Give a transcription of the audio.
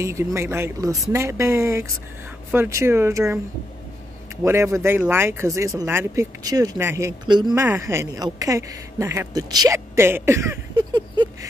You can make like little snack bags for the children, whatever they like, because there's a lot of picky children out here, including my honey, okay? And I have to check that.